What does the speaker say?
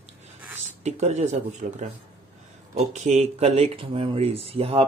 Sticker जैसा कुछ लग रहा है। Okay, collect memories, यहाँ।